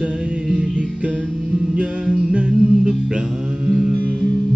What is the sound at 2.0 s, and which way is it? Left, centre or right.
Music, right.